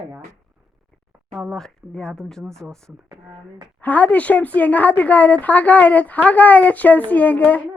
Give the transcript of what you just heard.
Ya. Allah yardımcınız olsun. Amin. Hadi Şemsi yenge, hadi gayret, ha gayret, ha gayret Şemsi yenge.